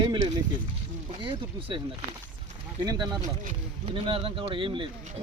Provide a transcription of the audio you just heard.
ఏమీ లేదు లీకేజ్. ఒకే తూరు చూసేసింది అట్లా 8:30లో 8:30 దాకా కూడా ఏమి లేదు.